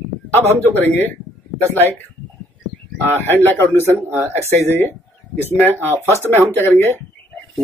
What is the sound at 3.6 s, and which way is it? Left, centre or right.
Speech, right.